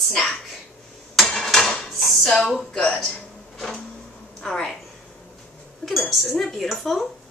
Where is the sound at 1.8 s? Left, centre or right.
Centre.